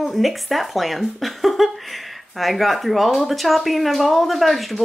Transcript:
Nix that plan. I got through all the chopping of all the vegetables.